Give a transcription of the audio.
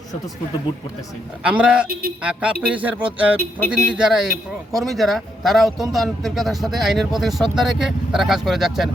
স্বতঃস্ফূর্ত ভোট পড়তেছে। আমরা কাপ পুলিশের প্রতিনিধি যারা, কর্মী যারা, তারা অত্যন্ত আন্তরিকতার সাথে আইনের প্রতি শ্রদ্ধা রেখে তারা কাজ করে যাচ্ছেন।